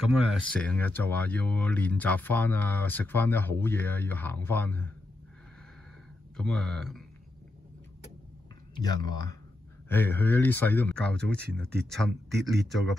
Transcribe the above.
咁啊，成日就話要練習翻啊，食翻啲好嘢啊，要行翻啊。咁啊，有人話：佢呢世都唔較早前啊跌親，跌裂咗個。